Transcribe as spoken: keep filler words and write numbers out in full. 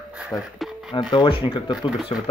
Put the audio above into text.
Так, это очень как-то туго все.